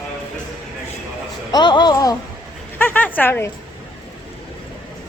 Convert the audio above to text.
Oh. Sorry.